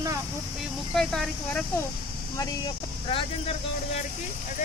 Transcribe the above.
30 తారీఖు వరకు మరి రాజేందర్ గౌడ్ గారికి అదే.